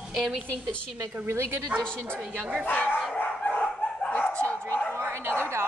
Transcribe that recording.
And we think that she'd make a really good addition to a younger family with children or another dog.